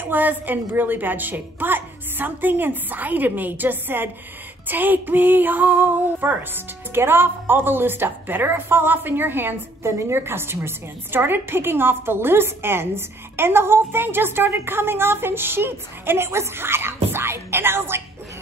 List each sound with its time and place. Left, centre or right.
0.0 s a woman's voice: right
9.8 s a woman's voice: right